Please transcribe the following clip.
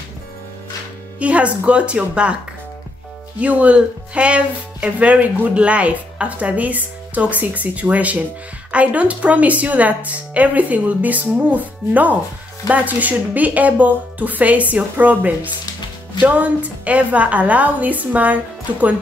He has got your back. You will have a very good life after this toxic situation. I don't promise you that everything will be smooth, no, but you should be able to face your problems. Don't ever allow this man to